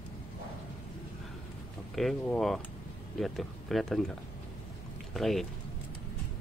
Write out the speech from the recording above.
Oke, wah, lihat tuh, kelihatan nggak? Re.